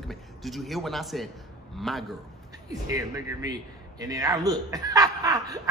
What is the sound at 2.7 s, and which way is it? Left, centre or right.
Speech, centre.